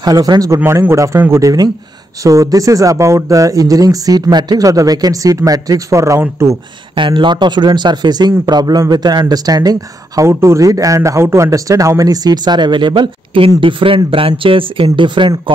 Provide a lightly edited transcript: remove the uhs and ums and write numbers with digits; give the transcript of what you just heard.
Hello friends, good morning, good afternoon, good evening. So this is about the engineering seat matrix or the vacant seat matrix for round 2, and lot of students are facing problem with understanding how to read and how to understand how many seats are available in different branches, in different